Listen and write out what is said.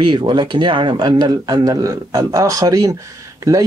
ولكن يعلم أن الآخرين لا.